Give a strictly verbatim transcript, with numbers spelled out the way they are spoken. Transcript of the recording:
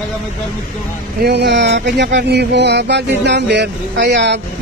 Yung uh, kanyang Carnivo uh, valid number ay uh,